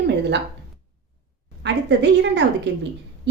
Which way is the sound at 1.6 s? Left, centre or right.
Right.